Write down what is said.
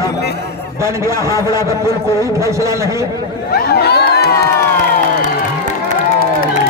बन गया हावड़ा का पुल, कोई फैसला नहीं।